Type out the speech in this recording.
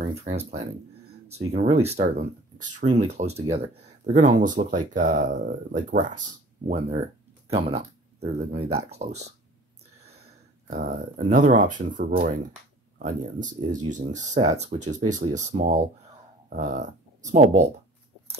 Transplanting. So you can really start them extremely close together. They're going to almost look like grass when they're coming up. They're going to be that close. Another option for growing onions is using sets, which is basically a small bulb.